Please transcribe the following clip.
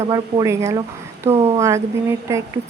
আবার পড়ে গেল। তো একদিনেরটা একটু।